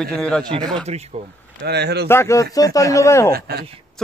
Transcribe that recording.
Tě nejradši. Nebo tričko. To je hrozný. Tak co tady nového?